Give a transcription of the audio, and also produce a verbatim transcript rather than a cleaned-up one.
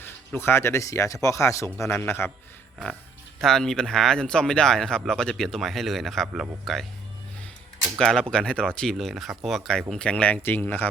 ลูกค้าจะได้เสียเฉพาะค่าส่งเท่านั้นนะครับ ถ้ามีปัญหาจนซ่อมไม่ได้นะครับ เราก็จะเปลี่ยนตัวใหม่ให้เลยนะครับ ระบบไก ผมกล้ารับประกันให้ตลอดชีพเลยนะครับ เพราะว่าไก่ผมแข็งแรงจริงนะครับ